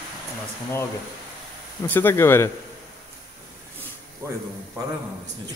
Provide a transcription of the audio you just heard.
У нас много. Ну, все так говорят. Ой, я думаю, пора нам снять.